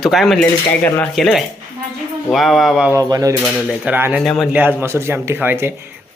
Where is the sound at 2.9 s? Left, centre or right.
Right.